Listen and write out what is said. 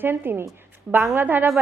তিনি। বাংলা ধারাবাহিক।